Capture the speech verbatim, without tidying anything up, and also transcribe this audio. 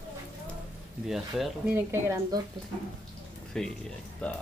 De hacerlo. Miren qué grandote. Sí, ahí está.